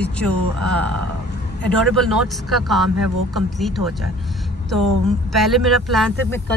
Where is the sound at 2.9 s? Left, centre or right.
Right.